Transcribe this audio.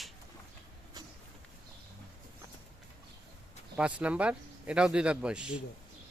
5 number, এটাও দুই দাঁত বয়স। দুই দাঁত।